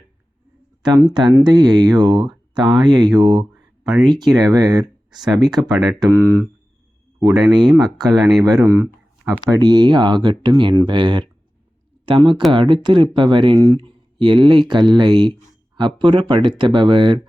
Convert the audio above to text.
தம் தந்தையையோ தாயையோ பழிக்கிறவர் சபிக்கப்படட்டும். உடனே மக்கள் அனைவரும் அப்படியே ஆகட்டும் என்பர். தமக்கு அடுத்திருப்பவரின் எல்லைக்கல்லை அப்புறப்படுத்துபவர்.